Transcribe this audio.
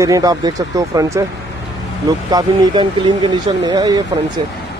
Variant आप देख सकते हो फ्रंट से लुक काफ़ी neat and clean condition में है ये फ्रंट से।